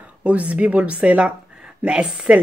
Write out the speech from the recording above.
والزبيب والبصيله معسل.